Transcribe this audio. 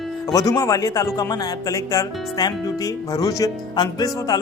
વધુમાં વાલિયા તાલુકામાં નાયબ collector stamp duty Bharuch, Ankleshwar.